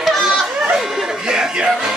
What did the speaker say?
Yeah.